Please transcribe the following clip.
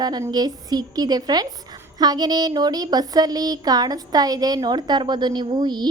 ನನಗೆ ಸಿಕ್ಕಿದೆ ಫ್ರೆಂಡ್ಸ್. ಹಾಗೆಯೇ ನೋಡಿ, ಬಸ್ಸಲ್ಲಿ ಕಾಣಿಸ್ತಾ ಇದೆ, ನೋಡ್ತಾ ಇರ್ಬೋದು ನೀವು. ಈ.